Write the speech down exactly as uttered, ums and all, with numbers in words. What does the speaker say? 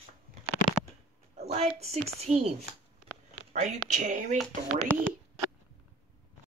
What? sixteen? Are you kidding me? Three?